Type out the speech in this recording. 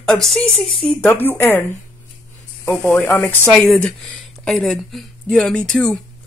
Of CCCWN. Oh boy, I'm excited. I did. Yeah, me too.